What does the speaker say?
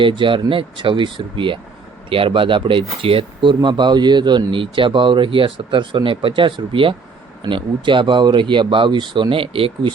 2026 રૂપિયા. ત્યારબાદ આપણે જેતપુરમાં ભાવ જોઈએ તો નીચા ભાવ રહ્યા 1750 રૂપિયા અને ઊંચા ભાવ રહ્યા 2221.